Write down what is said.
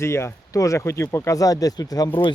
Теж хотів показати, десь тут амброзія.